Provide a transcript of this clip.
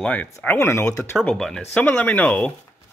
Lights. I want to know what the turbo button is. Someone let me know.